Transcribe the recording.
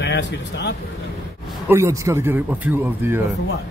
I ask you to stop or no? Oh yeah, I just got to get a few of the. For what?